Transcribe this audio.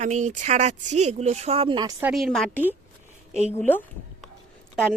আমি ছাড়াচ্ছি, এগুলো সব নার্সারির মাটি এইগুলো। তার।